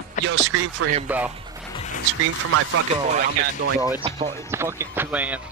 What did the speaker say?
Yo, scream for him, bro. Scream for my fucking boy. I'm going. Bro, it's fucking 2 a.m.